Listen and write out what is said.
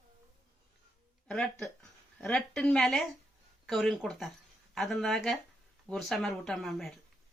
ರಟ್ಟಿನ ಮೇಲೆ ಕವ್ರಿಂಗ್ ಕೊಡ್ತಾರೆ. ಅದನ್ನಾಗ ಗುರ್ಸಾಮಾರು ಊಟ ಮಾಡಬೇಡ್ರಿ.